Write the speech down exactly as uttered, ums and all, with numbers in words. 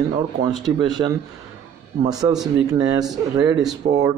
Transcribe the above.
और constipation, muscles weakness, red spot.